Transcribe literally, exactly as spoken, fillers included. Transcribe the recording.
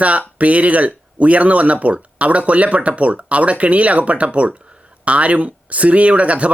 പേരുകൾ ഉയർന്നു വന്നപ്പോൾ, അവിടെ കൊല്ലപ്പെട്ടപ്പോൾ, അവിടെ കെണിയിലകപ്പെട്ടപ്പോൾ ആരും സിറിയയുടെ കഥ.